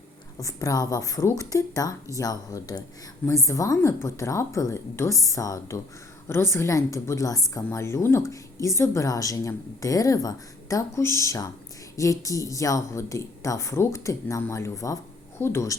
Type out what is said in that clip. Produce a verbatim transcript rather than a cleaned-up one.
Вправа фрукти та ягоди. Ми з вами потрапили до саду. Розгляньте, будь ласка, малюнок із зображенням дерева та куща. Які ягоди та фрукти намалював художник.